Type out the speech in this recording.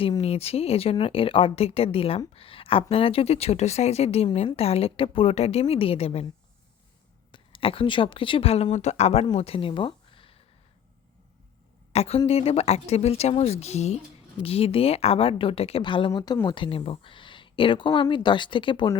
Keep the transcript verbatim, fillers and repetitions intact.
ডিম নিয়েছি, এজন্য এর অর্ধেকটা দিলাম। আপনারা যদি ছোট সাইজের ডিম নেন তাহলে একটা পুরোটা ডিমই দিয়ে দেবেন। এখন সব কিছু ভালো মতো আবার মথে নেব। এখন দিয়ে দেব এক টেবিল চামচ ঘি। ঘি দিয়ে আবার ডোটাকে ভালো মতো মথে নেব। এরকম আমি দশ থেকে পনেরো।